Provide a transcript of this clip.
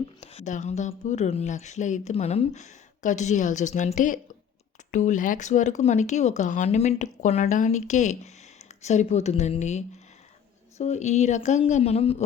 దాదాపు 2 లక్షలు అయితే మనం ఖర్చు చేయాల్సి వస్తుంది. అంటే 2 lakhs వరకు మనకి ఒక ఆర్నమెంట్ కొనడానికే సరిపోతుందండి. సో ఈ రకంగా మనం.